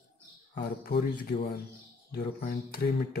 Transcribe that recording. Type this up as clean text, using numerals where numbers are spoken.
R4 is given 0.3 meter.